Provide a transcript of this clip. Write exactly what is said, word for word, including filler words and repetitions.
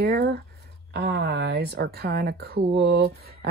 Their eyes are kind of cool.